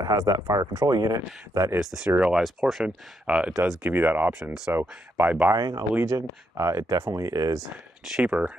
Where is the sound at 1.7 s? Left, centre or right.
Centre.